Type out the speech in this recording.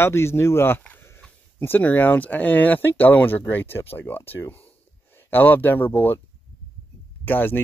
These new incendiary rounds, and I think the other ones are gray tips I got too. I love Denver Bullet. Guys need.